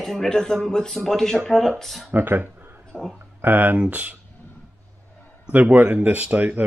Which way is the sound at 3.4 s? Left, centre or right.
Right.